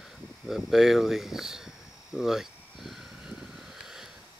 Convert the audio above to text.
The Baileys like.